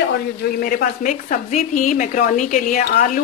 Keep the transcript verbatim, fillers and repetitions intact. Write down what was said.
और जो ये मेरे पास मिक्स सब्जी थी मैक्रोनी के लिए, आलू।